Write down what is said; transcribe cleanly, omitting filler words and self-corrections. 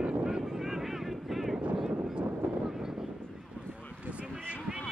Get some.